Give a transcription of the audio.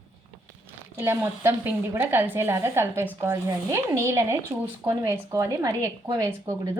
ఇలా మొత్తం పిండి కూడా కలిసేలాగా కలిపేసుకోవాలి అండి. నీళ్ళు అనేది చూసుకొని వేసుకోవాలి, మరీ ఎక్కువ వేసుకోకూడదు.